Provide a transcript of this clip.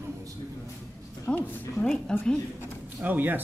Oh, great, okay. Oh, yes.